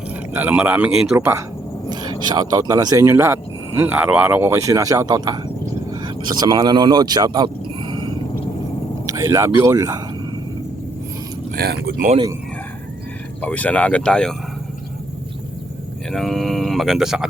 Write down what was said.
Wala na maraming intro pa. Shoutout na lang sa inyo lahat. Araw-araw ko kayo sinashoutout ha. Basta sa mga nanonood, shoutout. I love you all. Ayan, good morning. Pawisan na agad tayo. Yan ang maganda sa